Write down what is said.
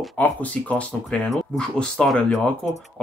Ako si kasno krenul, boš ostarel jako.